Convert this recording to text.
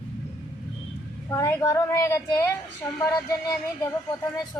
কড়াই গরম হয়ে গেছে। সোমবারের জন্য আমি দেবো প্রথমে।